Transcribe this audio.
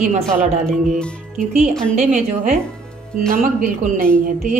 मसाला डालेंगे, क्योंकि अंडे में जो है नमक बिल्कुल नहीं है, तो।